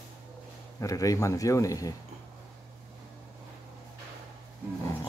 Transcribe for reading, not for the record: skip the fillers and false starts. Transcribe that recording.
Ri rei hman viau nih hi.